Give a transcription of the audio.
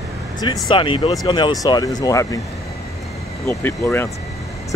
It's a bit sunny, but let's go on the other side and there's more happening. More people around.